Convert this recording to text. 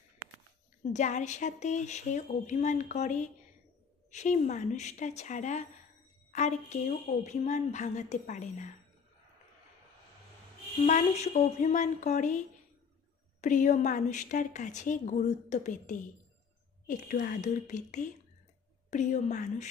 যার সাথে সে অভিমান করে সেই মানুষটা ছাড়া আর কেউ অভিমান ভাঙাতে পারে না। মানুষ অভিমান করে প্রিয় মানুষটার কাছে গুরুত্ব পেতে, একটু আদর পেতে, প্রিয় মানুষ।